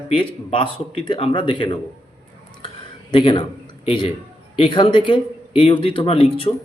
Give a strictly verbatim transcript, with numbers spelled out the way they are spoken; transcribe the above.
Page বাষট্টিতে আমরা দেখে নেব। দেখে নাও, এই যে এখান থেকে এই অবধি তোমরা লিখছো।